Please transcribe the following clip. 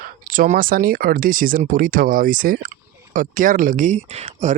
ચોમાસાની અડધી સિઝન પૂરી થવા આવી છે. અત્યાર લગી.